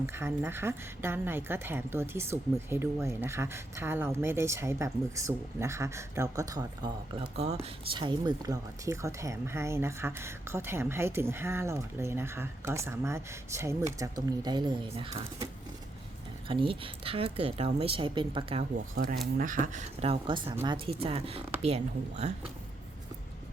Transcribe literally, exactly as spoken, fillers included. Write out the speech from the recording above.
ำคัญนะคะ ด้านในก็แถมตัวที่สูบหมึกให้ด้วยนะคะ ถ้าเราไม่ได้ใช้แบบหมึกสูบนะคะ เราก็ถอดออกแล้วก็ใช้หมึกหลอดที่เขาแถมให้นะคะ เขาแถมให้ถึง ห้า หลอดเลยนะคะ ก็สามารถใช้หมึกจากตรงนี้ได้เลยนะคะ คราวนี้ถ้าเกิดเราไม่ใช้เป็นปากกาหัวคอแรงนะคะ เราก็สามารถที่จะเปลี่ยนหัว